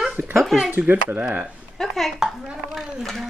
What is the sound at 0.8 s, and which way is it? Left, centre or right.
Speech, right.